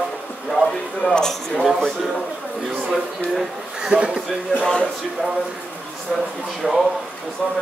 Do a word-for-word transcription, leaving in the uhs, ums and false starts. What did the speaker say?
Já bych teda vyhlásil výsledky, samozřejmě máme připravené výsledky všeho, to znamená,